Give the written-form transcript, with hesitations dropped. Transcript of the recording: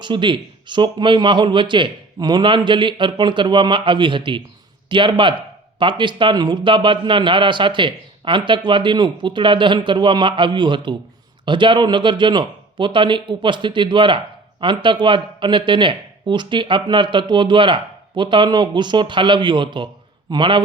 સુધી શોકમય માહોલ વચ્ચે મૌનાંજલિ અર્પણ કરવામાં આવી હતી. ત્યારબાદ પાકિસ્તાન મુર્દાબાદના નારા સાથે આતંકવાદીનું પૂતળા દહન કરવામાં આવ્યું હતું. હજારો નગરજનો પોતાની ઉપસ્થિતિ દ્વારા આતંકવાદ અને તેને પુષ્ટિ આપનાર તત્વો દ્વારા પોતાનો ગુસ્સો ઠાલવ્યો હતો. માણાવદર.